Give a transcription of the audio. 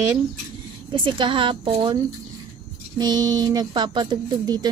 Kasi kahapon, may nagpapatugtog dito.